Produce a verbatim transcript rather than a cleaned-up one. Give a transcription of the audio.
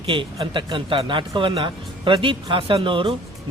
ಅಂತಕ್ಕಂಥ ನಾಟಕವನ್ನು ಪ್ರದೀಪ್ ಹಾಸನ್ ಅವರು.